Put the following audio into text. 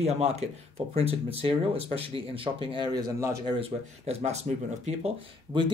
Market for printed material, especially in shopping areas and large areas where there's mass movement of people. We